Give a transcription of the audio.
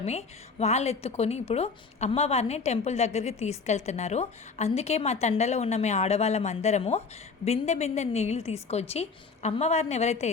వాళ్ళు ఎత్తుకొని ఇప్పుడు అమ్మవారిని టెంపుల్ దగ్గరికి తీసుకెళ్తున్నారు. అందుకే మా తండలో ఉన్న మీ ఆడవాళ్ళం అందరము బిందె బిందె నీళ్ళు తీసుకొచ్చి అమ్మవారిని ఎవరైతే.